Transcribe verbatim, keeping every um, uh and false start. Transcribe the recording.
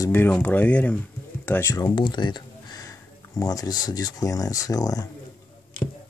Разберем, проверим. Тач работает. Матрица дисплейная целая.